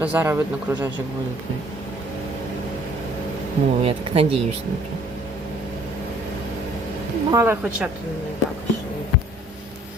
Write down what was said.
Зараз видно, кружечок буде. Ну, я так надіюсь на це. Ну, але хоча тут не так уж.